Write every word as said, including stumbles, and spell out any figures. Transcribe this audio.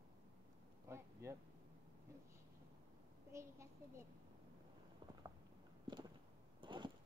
Like, yep. Ready, I did.